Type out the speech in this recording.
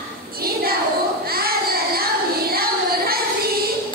Indahu hadza launi launul hazli.